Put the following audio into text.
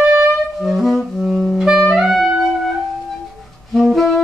(no speech)